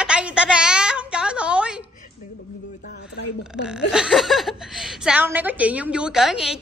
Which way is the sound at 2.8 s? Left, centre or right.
Left.